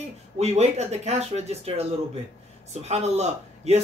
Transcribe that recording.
We wait at the cash register a little bit. Subhanallah.